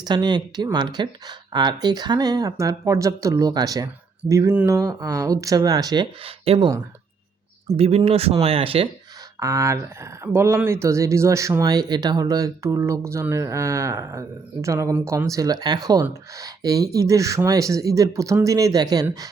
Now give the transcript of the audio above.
স্থানীয় একটি মার্কেট। আর এখানে আপনার পর্যাপ্ত লোক আসে, বিভিন্ন উৎসবে আসে এবং বিভিন্ন সময় আসে। আর বললামই তো যে রোজার সময় এটা হলো একটু লোকজনের জনগণ কম ছিল। এখন এই ঈদের সময় এসেছে, ঈদের প্রথম দিনেই দেখেন।